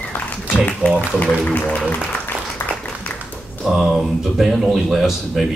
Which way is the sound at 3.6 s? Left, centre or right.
Centre.